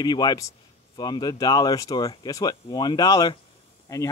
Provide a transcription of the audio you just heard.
Wipes from the dollar store. Guess what? $1. And you